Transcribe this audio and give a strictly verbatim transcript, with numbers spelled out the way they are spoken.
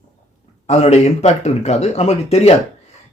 அதனுடைய இம்பேக்ட் இருக்காது, நமக்கு தெரியாது.